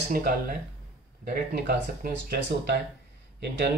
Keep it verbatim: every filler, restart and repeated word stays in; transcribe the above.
निकालना है, डायरेक्ट निकाल सकते हैं। स्ट्रेस होता है इंटरनल।